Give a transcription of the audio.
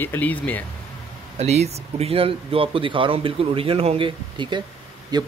ये अलीज़ में है, अलीज़ ओरिजिनल जो आपको दिखा रहा हूँ बिल्कुल ओरिजिनल होंगे, ठीक है। ये।